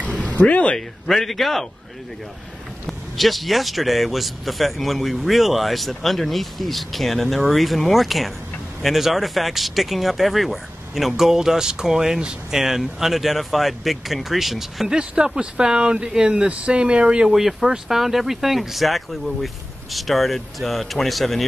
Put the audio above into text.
Really? Ready to go? Ready to go. Just yesterday was the fact when we realized that underneath these cannon there were even more cannon. And there's artifacts sticking up everywhere. You know, gold dust coins and unidentified big concretions. And this stuff was found in the same area where you first found everything? Exactly where we started 27 years.